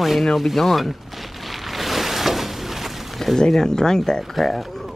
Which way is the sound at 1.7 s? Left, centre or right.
Centre.